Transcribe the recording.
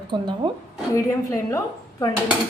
పెట్టుకుందాము. మీడియం ఫ్లేమ్లో 20 మినిట్స్.